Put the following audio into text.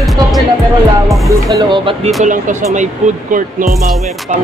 Rooftop nila pero lawak dun sa loob at dito lang to sa may food court, no, Mawer. Pang.